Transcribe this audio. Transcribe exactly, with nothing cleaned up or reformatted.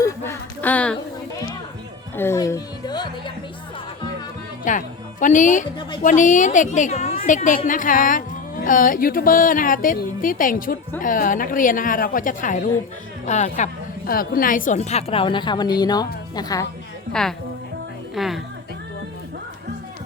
อ่า เออ จ้ะวันนี้วันนี้เด็กๆเด็กๆนะคะเอ่อยูทูบเบอร์นะคะที่ที่แต่งชุดเอ่อนักเรียนนะคะ เราก็จะถ่ายรูปเอ่อกับเอ่อคุณนายสวนผักเรานะคะ วันนี้เนาะนะคะค่ะ อ่า